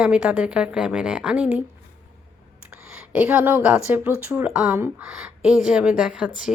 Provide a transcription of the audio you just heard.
আমি তাদেরকে আর ক্যামেরায় আনিনি। এখানেও গাছে প্রচুর আম, এই যে আমি দেখাচ্ছি।